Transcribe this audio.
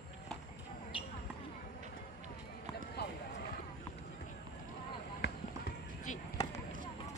进。